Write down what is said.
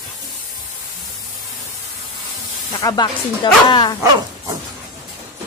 Naka-vaccine ka ba?